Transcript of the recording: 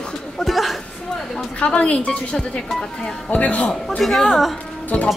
어디가? 가방에 이제 주셔도 될 것 같아요. 어디가? 어디가? 저 다.